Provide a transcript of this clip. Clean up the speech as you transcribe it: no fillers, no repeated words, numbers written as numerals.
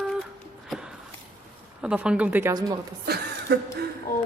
아, 나 방금 되게 아줌마 같았어.